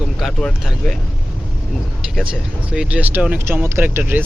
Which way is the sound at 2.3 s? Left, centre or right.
Centre.